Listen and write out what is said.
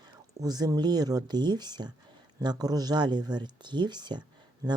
У землі родився, на кружалі вертівся, на